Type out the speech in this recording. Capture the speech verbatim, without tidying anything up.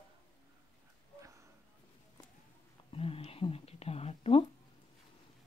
هنا كده برضو.